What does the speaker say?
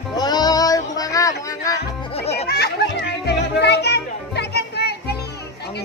Oy, bunganga, bunganga. Second word, dali. Ang